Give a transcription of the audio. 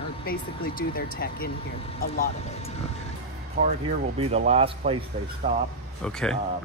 Or basically do their tech in here, a lot of it. Okay. Part here will be the last place they stop. Okay.